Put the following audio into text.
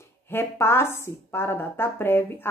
Repasse para a DataPrev.